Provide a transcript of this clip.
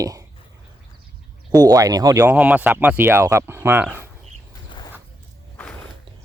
คู่อ้อยนี่เฮาเดี๋ยวเฮามาสับมาเสียเอาครับมา